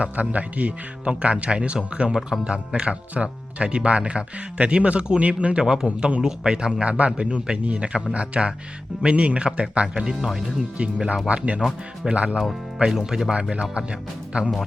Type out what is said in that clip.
หรับท่านใดที่ต้องการใช้ในส่วนของเครื่องวัดความดันนะครับสำหรับใช้ที่บ้านนะครับ แต่ที่เมื่อสักครู่นี้เนื่องจากว่าผมต้องลุกไปทำงานบ้านไปนู่นไปนี่นะครับ มันอาจจะไม่นิ่งนะครับ แตกต่างกันนิดหน่อยนะจริงๆเวลาวัดเนี่ยเนาะเวลาเราไปโรงพยาบาลเวลาวัดเนี่ยทางหมอ